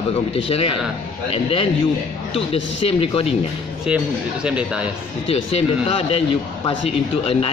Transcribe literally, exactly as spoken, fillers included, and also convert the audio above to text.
Computation kan? Ah. And then you took the same recording eh? Same same data, yes. You took the same data, then you pass it into another.